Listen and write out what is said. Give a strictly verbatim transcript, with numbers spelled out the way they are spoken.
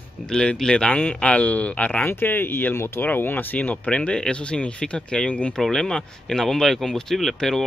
Le, le dan al arranque y el motor aún así no prende. Eso significa que hay algún problema en la bomba de combustible, pero.